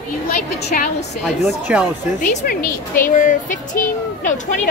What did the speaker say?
You like the chalices. I do like the chalices. These were neat. They were $15, no, $20.